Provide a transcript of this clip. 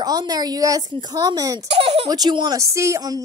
On there, you guys can comment what you want to see on.